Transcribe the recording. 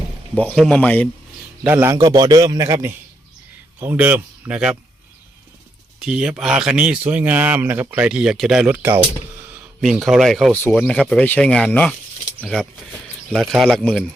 เบาะหุ้มมาใหม่ ด้านหลังก็เบาะเดิมนะครับนี่ ของเดิมนะครับ TFR คันนี้สวยงามนะครับ ใครที่อยากจะได้รถเก่า วิ่งเข้าไร่เข้าสวนนะครับ ไปไว้ใช้งานเนาะนะครับ ราคาหลักหมื่น